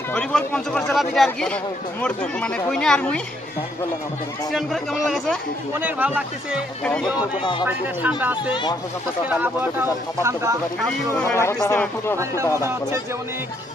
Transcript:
হরিবল পঞ্চগড় জেলা দিকে আর কি মোর মানে বইনে আর মুই স্নান করে কেমন লাগেছে? অনেক ভালো লাগতেছে, অনেক পানিটা ঠান্ডা আছে, আজকের আবহাওয়াটাও ঠান্ডা, পানিটা মনে হচ্ছে যে অনেক।